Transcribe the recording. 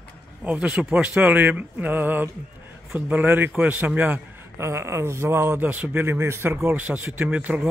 Ovde su postojali fudbaleri koje sam ja zvao da su bili Mr. Gol, sad si ti Mitro Gol.